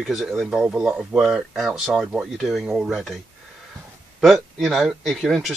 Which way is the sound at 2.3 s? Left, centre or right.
Centre.